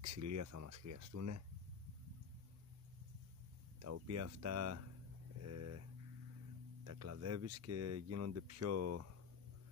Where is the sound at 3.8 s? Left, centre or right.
Right.